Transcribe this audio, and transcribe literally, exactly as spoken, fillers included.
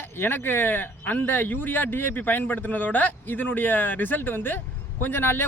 எனக்கு அந்த urea DAP பயன்படுத்தினதோட இதனுடைய ரிசல்ட் வந்து கொஞ்ச நாள்லேயே.